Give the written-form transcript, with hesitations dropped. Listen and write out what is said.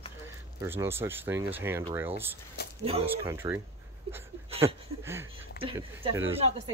There's no such thing as handrails in this country. It is.